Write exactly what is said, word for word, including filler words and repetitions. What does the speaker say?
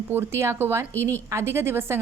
പൂർത്തിയാക്കുവാൻ ഇനി അധിക ദിവസങ്ങൾ.